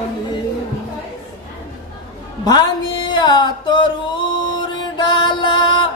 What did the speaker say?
ভাঙিয়া তরুর ডালা।